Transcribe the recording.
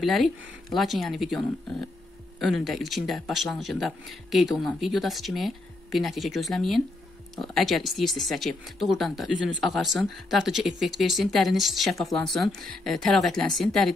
Bilərik. Lakin yəni videonun önündə, ilkində, başlanğıcında qeyd olunan videodakı kimi bir nəticə gözləməyin. Əgər istəyirsinizsə ki, doğrudan da üzünüz ağarsın, dartıcı effekt versin, dəriniz şəffaflansın, təravətlənsin, dəridə.